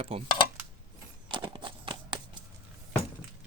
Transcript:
ผม